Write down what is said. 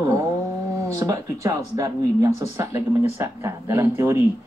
Sebab tu Charles Darwin yang sesat lagi menyesatkan dalam teori.